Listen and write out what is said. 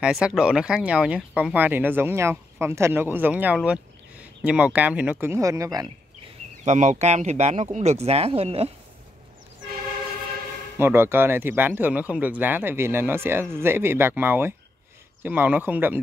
Hai sắc độ nó khác nhau nhé. Form hoa thì nó giống nhau, form thân nó cũng giống nhau luôn. Nhưng màu cam thì nó cứng hơn các bạn. Và màu cam thì bán nó cũng được giá hơn nữa. Màu đỏ cờ này thì bán thường nó không được giá, tại vì là nó sẽ dễ bị bạc màu ấy. Chứ màu nó không đậm.